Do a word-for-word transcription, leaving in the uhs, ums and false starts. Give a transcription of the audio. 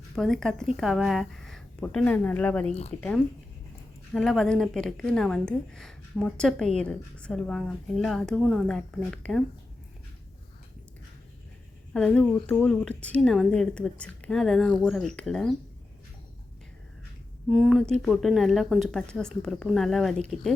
இப்போ வந்து கத்திரிக்காவை போட்டு நான் நல்லா வதக்கிக்கிட்டேன். நல்லா வதங்கின பிறகு நான் வந்து மொச்சப்பயிறு சொல்லுவாங்க அப்படிங்களா, அதுவும் நான் வந்து ஆட் பண்ணியிருக்கேன். அதை வந்து தோல் உரித்து நான் வந்து எடுத்து வச்சுருக்கேன். அதை நான் ஊற வைக்கலை. மூணுத்தையும் போட்டு நல்லா கொஞ்சம் பச்சை வாசனை போகிறப்போ நல்லா வதக்கிட்டு.